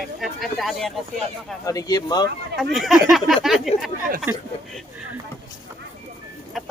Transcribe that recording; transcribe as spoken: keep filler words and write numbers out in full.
อาจารย์แดงกระเซียนเนาะค่ะ อันนี้ยิ้มมั้ง อันนี้